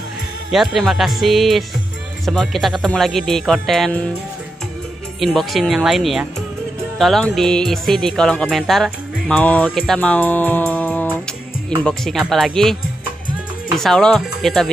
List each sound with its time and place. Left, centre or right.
0.5 s music: centre
5.2 s music: centre
9.7 s speech: centre
11.8 s music: centre
13.7 s music: centre